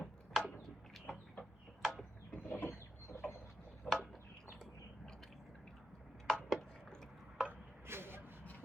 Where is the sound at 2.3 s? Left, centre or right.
Left.